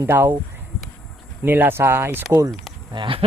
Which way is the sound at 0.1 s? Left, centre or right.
Right.